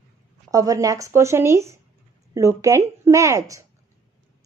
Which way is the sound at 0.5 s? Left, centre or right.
Centre.